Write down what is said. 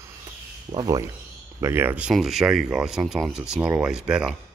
Lovely. But yeah, I just wanted to show you guys, sometimes it's not always better.